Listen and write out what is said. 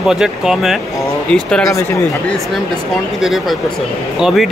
Budget कम है, और इस तरह का मशीन भी। अभी इसमें हम डिस्काउंट भी दे रहे हैं 5%। अभी।